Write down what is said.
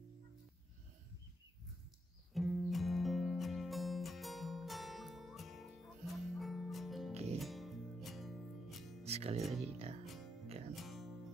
Oke, sekali lagi kita akan.